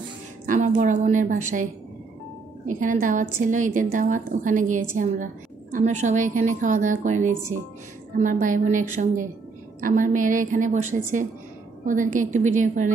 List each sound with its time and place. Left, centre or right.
0.5 s a woman's voice: right
2.8 s a woman's voice: right